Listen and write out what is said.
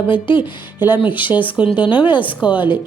కాబట్టి ఇలా మిక్స్ చేసుకుంటూనే వేసుకోవాలి.